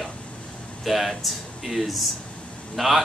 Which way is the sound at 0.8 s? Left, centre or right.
Centre.